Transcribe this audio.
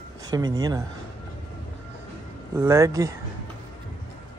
Feminina. Leg.